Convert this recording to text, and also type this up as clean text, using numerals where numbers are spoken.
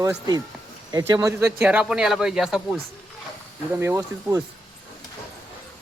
व्यवस्थित. याच्यामध्ये तुझा चेहरा पण यायला पाहिजे असा पूस, एकदम व्यवस्थित पूस.